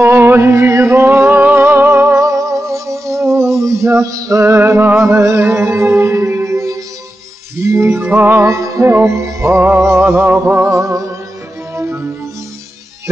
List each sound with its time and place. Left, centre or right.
0.0 s music: right
2.1 s music: right
7.5 s music: right
8.4 s music: right
10.6 s music: right